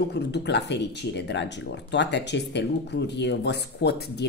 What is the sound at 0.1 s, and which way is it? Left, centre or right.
Speech, left.